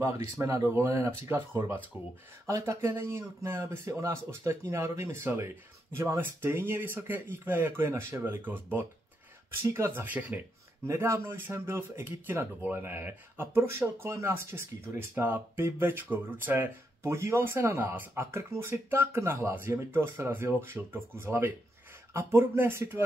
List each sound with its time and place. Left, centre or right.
0.0 s speech: right
10.0 s speech: right
10.9 s speech: right
17.0 s speech: right